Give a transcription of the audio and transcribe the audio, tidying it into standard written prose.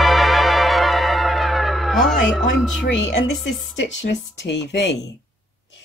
Hi, I'm Tree and this is Stitchless TV.